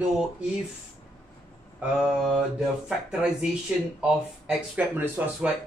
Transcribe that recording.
Know if the factorization of x squared minus y squared.